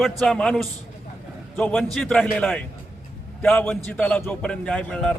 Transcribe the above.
शेवटचा माणूस जो वंचित राहिलेला आहे, त्या वंचिताला जोपर्यंत न्याय मिळणार.